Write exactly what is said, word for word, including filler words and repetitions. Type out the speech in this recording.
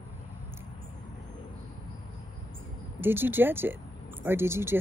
Did you judge it? Or did you just